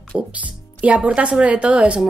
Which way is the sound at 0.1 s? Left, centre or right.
Right.